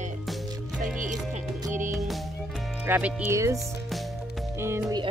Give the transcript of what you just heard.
So he is currently eating rabbit ears, and we